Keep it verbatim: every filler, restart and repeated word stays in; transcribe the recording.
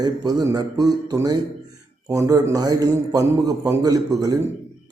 மேய்ப்பது, நட்பு, துணை போன்ற நாய்களின் பன்முக பங்களிப்புகளின்.